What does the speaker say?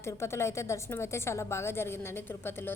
తిరుపతిలో అయితే దర్శనం అయితే చాలా బాగా జరిగిందండి తిరుపతిలో.